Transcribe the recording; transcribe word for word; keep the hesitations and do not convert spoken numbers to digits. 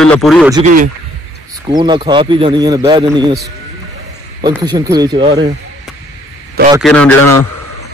पूरी हो चुकी है। सुकून नाल खा पी जांदियां ने, बह जांदियां ने, पंखे शंखे भी चला रहे हैं ताकि इन्हां जेह्ड़ा ना।